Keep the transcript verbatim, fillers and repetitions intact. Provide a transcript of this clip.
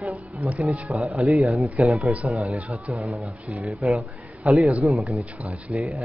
Ma kienx faċli, għalija nitkellem personali, x'ħadd ma nafx ġifieri, però għalija żgur ma kienx faċli.